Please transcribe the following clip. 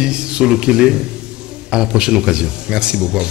Solokele, à la prochaine occasion. Merci beaucoup.